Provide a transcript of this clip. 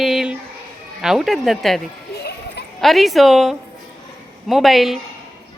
Out જ નથી થતી. અરીસો, મોબાઈલ.